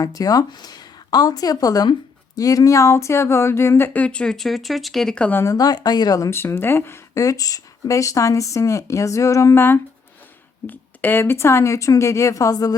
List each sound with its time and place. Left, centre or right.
0.0 s speech: left; by 5.1 s centre
5.5 s speech: left
6.3 s speech: left
7.2 s speech: left
9.6 s speech: left